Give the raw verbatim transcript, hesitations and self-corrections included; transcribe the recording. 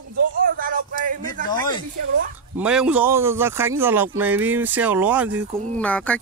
Dỗ Gia Lộc này mới ra Khánh đi xe lúa. Mấy ông Dỗ Gia Khánh Gia Lộc này đi xe lúa thì cũng là cách.